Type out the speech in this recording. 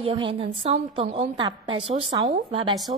Vừa hoàn thành xong tuần ôn tập bài số 6 và bài số.